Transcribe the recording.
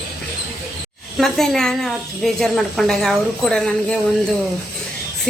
ಮತ್ತು ನಾನು ಅವತ್ತು ಬೇಜಾರು ಮಾಡ್ಕೊಂಡಾಗ ಅವರು ಕೂಡ ನನಗೆ ಒಂದು.